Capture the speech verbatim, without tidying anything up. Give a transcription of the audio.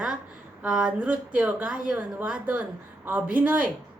नृत्य, गायन, वादन, अभिनय.